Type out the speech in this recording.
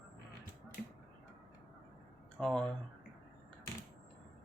Oh.